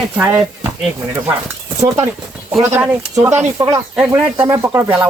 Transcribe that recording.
સાહેબ, એક મિનિટ ઉભા રહો. છોડતા નહીં, પકડો તમે. છોડતા નહીં, પકડો. એક મિનિટ, તમે પકડો પેલા.